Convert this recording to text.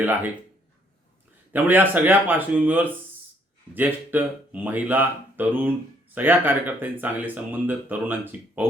आहे. त्यामुळे या सगळ्या पार्श्वभूमीवर ज्येष्ठ, महिला, तरुण सगळ्या कार्यकर्त्यांचे चांगले संबंध, तरुणांची.